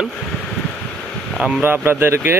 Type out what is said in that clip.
আমরা আপনাদেরকে।